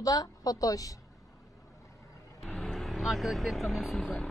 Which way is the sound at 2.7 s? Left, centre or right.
Centre.